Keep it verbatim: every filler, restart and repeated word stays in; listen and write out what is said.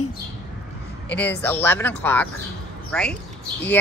It is eleven o'clock, right? Yeah.